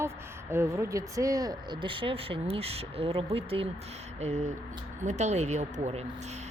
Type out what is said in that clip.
Вроді це дешевше, ніж робити металеві опори.